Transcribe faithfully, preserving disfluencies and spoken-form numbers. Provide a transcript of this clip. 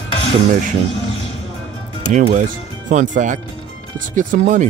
Commission. Anyways, fun fact, let's get some money.